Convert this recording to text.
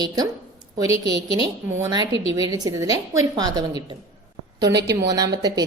കേക്കും ഒരു കേക്കിനെ മൂന്നായിട്ട് ഡിവൈഡ് ചെയ്തതിലെ ഒരു ഭാഗവും കിട്ടും. 93-ാമത്തെ.